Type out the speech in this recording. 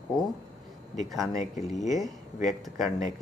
को दिखाने के लिए, व्यक्त करने के।